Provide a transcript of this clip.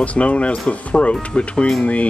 What's known as the throat between the